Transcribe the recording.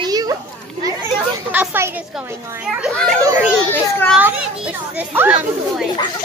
A fight is going on. This girl versus this boy.